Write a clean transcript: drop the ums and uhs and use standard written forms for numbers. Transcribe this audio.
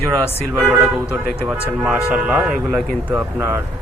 জোড়া সিলভার গোটা কবুতর দেখতে পাচ্ছেন মাশাআল্লাহ। এগুলা কিন্তু আপনার